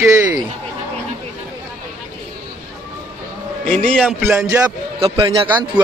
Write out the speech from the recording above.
Ini yang belanja kebanyakan.